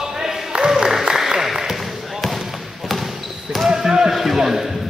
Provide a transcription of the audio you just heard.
62-51.